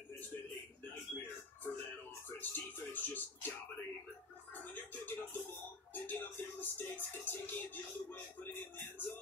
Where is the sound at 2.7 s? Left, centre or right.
Left.